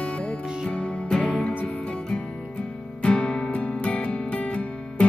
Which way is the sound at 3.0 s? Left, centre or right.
Centre.